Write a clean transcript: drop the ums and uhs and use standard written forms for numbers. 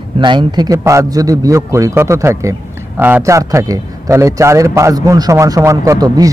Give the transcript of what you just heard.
9 থেকে 5 যদি বিয়োগ করি কত থাকে? 4 থাকে। তাহলে 4-এর 5 গুণ সমান সমান কত? 20।